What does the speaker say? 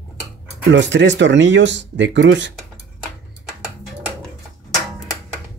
Los tres tornillos de cruz.